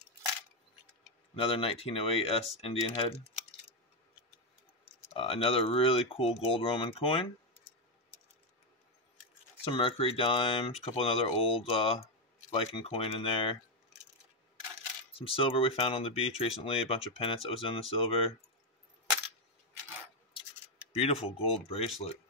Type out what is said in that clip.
Another 1908 S Indian head. Another really cool gold Roman coin. Some Mercury dimes, a couple another old Viking coin in there. Some silver we found on the beach recently, a bunch of pennants that was in the silver. Beautiful gold bracelet.